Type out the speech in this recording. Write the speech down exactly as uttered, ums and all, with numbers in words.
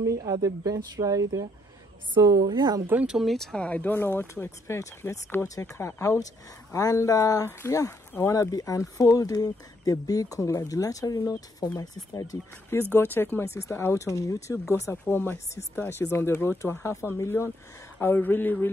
Me at the bench right there. So yeah, I'm going to meet her. I don't know what to expect. Let's go check her out. And uh, yeah, I want to be unfolding the big congratulatory note for my sister D. Please go check my sister out on YouTube. Go support my sister. She's on the road to half a million. I will really, really.